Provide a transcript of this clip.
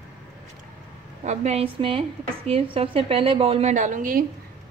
अब मैं इसमें इसकी सबसे पहले बाउल में डालूंगी।